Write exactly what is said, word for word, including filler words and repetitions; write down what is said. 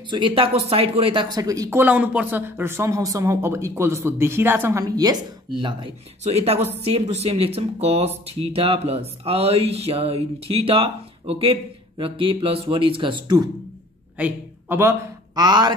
So यताको साइडको र यताको साइडको इक्वल आउनुपर्छ र समहाउ समहाउ अब इक्वल जस्तो देखिरहेछौँ हामी। यस, ल दाइ, सो यताको same to same लेख्छौँ, cos theta plus i sine theta, okay, र k plus one is two है। अब आर।